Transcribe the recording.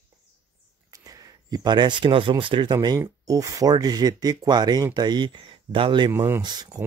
E parece que nós vamos ter também o Ford GT40 aí da Le Mans, com